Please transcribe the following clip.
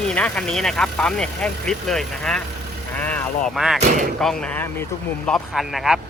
นี่นะคันนี้นะครับปั๊มเนี่ยแห้งกริบเลยนะฮะ หล่อมากนี่กล้องนะฮะมีทุกมุมรอบคันนะครับ